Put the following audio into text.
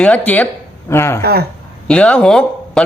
ลือ 7 ค่ะ เหลือ 6 มัน